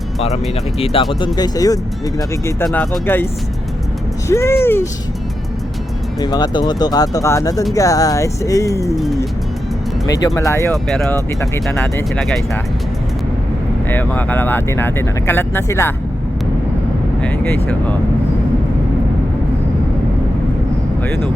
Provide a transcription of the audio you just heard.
Para may nakikita ako doon, guys. Ayun, may nakikita na ako, guys. Sheesh! May mga tumutuka-tuka na doon, guys. Ay. Medyo malayo pero kitang-kita natin sila, guys, ha. Ayun mga kalapati natin. Nagkalat na sila. Ayun guys, oh. Ayun oh.